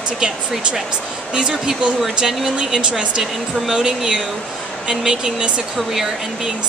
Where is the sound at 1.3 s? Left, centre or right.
Centre.